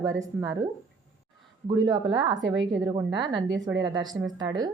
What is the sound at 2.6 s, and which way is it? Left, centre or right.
Speech, right.